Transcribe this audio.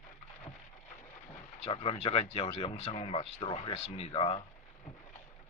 자, 그럼 제가 이제 여기서 영상을 마치도록 하겠습니다.